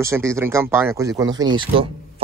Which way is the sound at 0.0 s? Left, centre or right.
Centre.